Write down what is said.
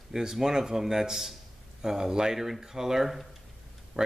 There's one of them that's lighter in color.